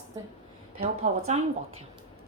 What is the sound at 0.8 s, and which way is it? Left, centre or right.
Speech, right.